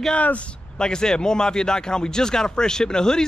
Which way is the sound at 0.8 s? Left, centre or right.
Left.